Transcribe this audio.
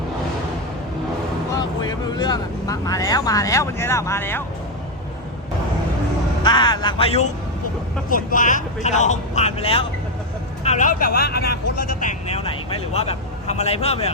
ก็คุยกันไม่รู้เรื่องอะมาแล้วมาแล้วเป็นไงล่ะมาแล้ว หลังพายุ ฝนฟ้าคะนองผ่านไปแล้ว อ้าวแล้วแบบว่าอนาคตเราจะแต่งแนวไหนอีกไหมหรือว่าแบบทำอะไรเพิ่มเนี่ย